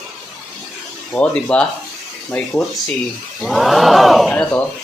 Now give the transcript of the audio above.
Oh, di ba? May kutsi. Wow! Ano to?